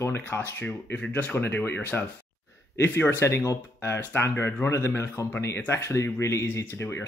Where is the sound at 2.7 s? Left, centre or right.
Left.